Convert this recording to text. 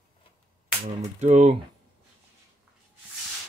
What I'm gonna do,